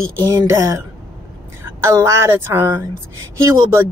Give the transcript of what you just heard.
End up. A lot of times he will